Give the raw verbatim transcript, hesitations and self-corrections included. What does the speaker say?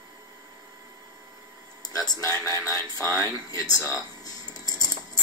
That's nine nine nine fine. It's uh.